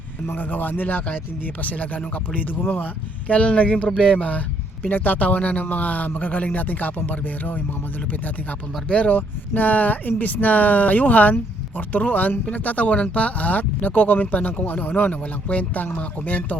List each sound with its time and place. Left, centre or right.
0.3 s speech: left
1.6 s speech: left
3.2 s speech: left
8.9 s speech: left
9.1 s speech: left